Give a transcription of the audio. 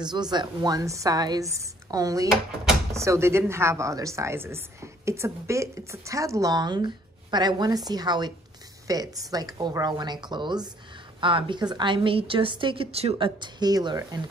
This was at one size only, so they didn't have other sizes. It's a tad long, but I want to see how it fits like overall when I close, because I may just take it to a tailor and